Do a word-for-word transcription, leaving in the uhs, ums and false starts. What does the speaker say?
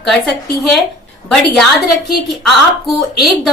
कर सकती हैं। बट याद रखिए कि आपको एक।